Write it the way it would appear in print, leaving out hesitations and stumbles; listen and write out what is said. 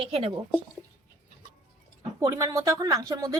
মেখে নেব। পরিমাণ মতো এখন মাংসের মধ্যে।